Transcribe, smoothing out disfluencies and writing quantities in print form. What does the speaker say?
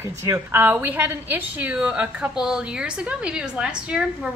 Look at you. We had an issue a couple years ago, maybe it was last year, where